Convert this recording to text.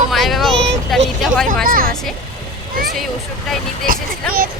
মায়ের বাবা ওষুধটা নিতে হয় মাসে মাসে, তো সেই ওষুধটাই নিতে এসেছিলাম।